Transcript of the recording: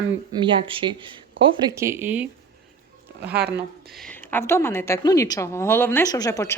М'якші коврики і гарно. А вдома не так. Ну нічого. Головне, що вже почав.